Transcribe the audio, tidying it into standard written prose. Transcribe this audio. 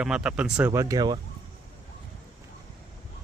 आपण सहभाग घ्यावा.